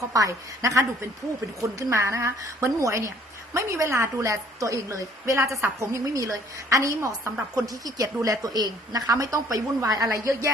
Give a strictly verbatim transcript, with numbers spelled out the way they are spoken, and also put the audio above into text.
เข้าไปนะคะ ดูเป็นผู้เป็นคนขึ้นมานะคะ เหมือนหมวยเนี่ย ไม่มีเวลาดูแลตัวเองเลย เวลาจะสระผมยังไม่มีเลย อันนี้เหมาะสำหรับคนที่ขี้เกียจดูแลตัวเองนะคะ ไม่ต้องไปวุ่นวายอะไรเยอะแยะ